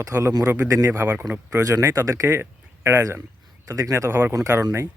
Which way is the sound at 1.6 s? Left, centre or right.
Right.